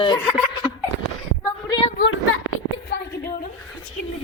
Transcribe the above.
Ben buraya burada ilk defa gidiyorum. Hiç girmedim.